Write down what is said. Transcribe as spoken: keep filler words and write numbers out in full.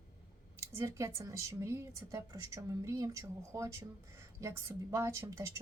Зірки — це наші мрії, це те, про що ми мріємо, чого хочемо, як собі бачимо, те, що